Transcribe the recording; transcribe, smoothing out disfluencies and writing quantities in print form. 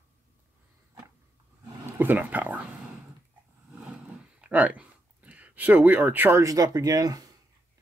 With enough power. All right, so we are charged up again.